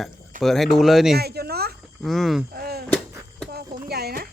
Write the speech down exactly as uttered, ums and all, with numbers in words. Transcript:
เปิดให้ดูเลยนี่ ใหญ่จนเนาะ อืม เออพ่อผมใหญ่นะ